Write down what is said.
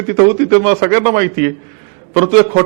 तिथं होती, ते मला सगळ्यांना माहिती आहे. परंतु एक.